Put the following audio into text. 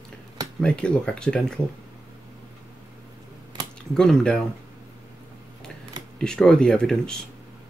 Make it look accidental. Gun them down. Destroy the evidence.